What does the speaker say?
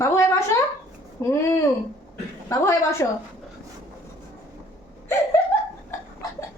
বাবু হয়ে বসো। বাবু হয়ে বসো।